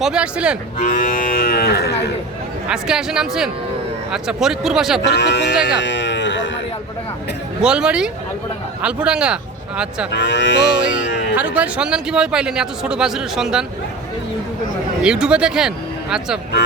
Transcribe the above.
কবে আসছিলেন? আজকে আসে নামছেন? আচ্ছা, ফরিদপুর বাসা। ফরিদপুর কোন জায়গা? বোয়ালমারি, আলফাডাঙ্গা। আচ্ছা, তো এই ফারুক ভাইয়ের সন্ধান কিভাবে পাইলেন? এত ছোট বাছুরের সন্ধান ইউটিউবে দেখেন? আচ্ছা।